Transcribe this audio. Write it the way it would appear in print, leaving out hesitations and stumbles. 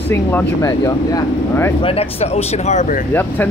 Sing Laundromat, yo. Yeah. All right. Right next to Ocean Harbor. Yep, 10